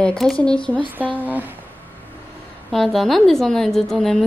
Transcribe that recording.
会社に来ました。あなたはなんでそんなにずっと眠